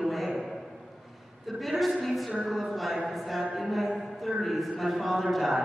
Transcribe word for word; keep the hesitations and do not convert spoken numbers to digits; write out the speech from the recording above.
Away. The bittersweet circle of life is that in my thirties, my father died.